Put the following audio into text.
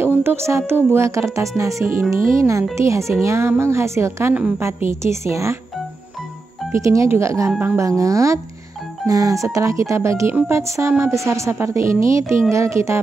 Untuk satu buah kertas nasi ini nanti hasilnya menghasilkan 4 picis ya. Bikinnya juga gampang banget. Nah, setelah kita bagi 4 sama besar seperti ini, tinggal kita